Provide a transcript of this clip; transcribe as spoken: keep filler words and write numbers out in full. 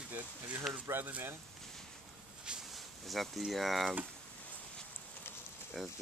Did. Have you heard of Bradley Manning? Is that the um, uh,